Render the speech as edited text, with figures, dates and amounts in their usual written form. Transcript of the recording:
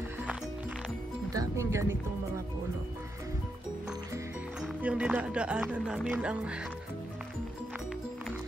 Daming ganitong mga puno. Yung dinadaanan namin ang